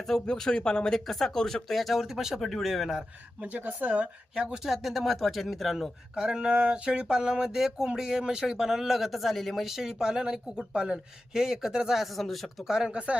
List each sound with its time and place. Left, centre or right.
0.3 s speech: centre
0.9 s speech: centre
3.8 s speech: right
4.4 s a man's voice: centre
4.7 s speech: centre
5.7 s a man's voice: centre
6.4 s a man's voice: right; by 9.6 s centre
9.6 s a man's voice: centre
11.9 s speech: centre
12.6 s a man's voice: centre
12.9 s speech: right